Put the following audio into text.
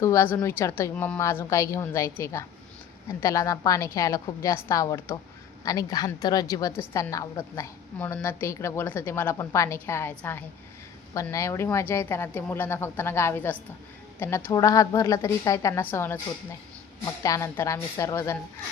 तू अजून विचारतो की मम्मा, अजून काय घेऊन जायचं आहे का? आणि त्याला ना पाणी खेळायला खूप जास्त आवडतो आणि घाण तर अजिबातच त्यांना आवडत नाही. म्हणून ना ते इकडे बोलत होते, मला पण पाणी खेळायचं आहे. पण ना एवढी मजा आहे त्यांना, ते मुलांना फक्त ना गावीच असतं. त्यांना थोडा हात भरला तरी काय त्यांना सहनच होत नाही. मग त्यानंतर आम्ही सर्वजण.